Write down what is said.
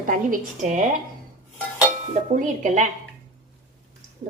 தள்ளி வச்சுட்டு இந்த புளி இருக்குல்ல, இந்த